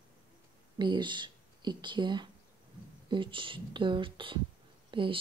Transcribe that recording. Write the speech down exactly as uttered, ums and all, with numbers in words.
bir, iki, üç, dört, beş.